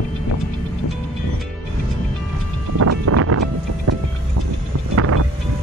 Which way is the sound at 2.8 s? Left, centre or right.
Right.